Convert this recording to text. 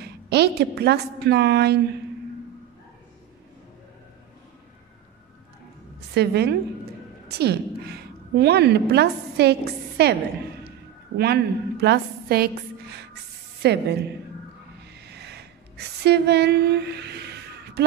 8 plus 9 17. 1 plus 6 7. 1 plus 6 7. 7.